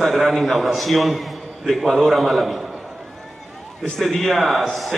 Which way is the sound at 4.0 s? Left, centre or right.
Centre.